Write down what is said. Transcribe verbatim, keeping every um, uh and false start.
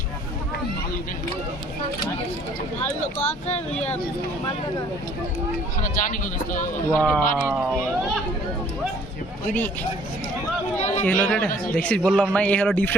Wow, কি হলো রে এটা? দেখছিস, বললাম না, এই হলো ডিফারেন্স।